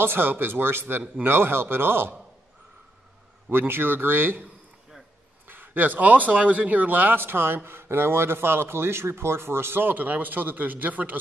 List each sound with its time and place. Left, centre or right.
0.0 s speech: right
3.4 s speech: right
5.5 s speech: right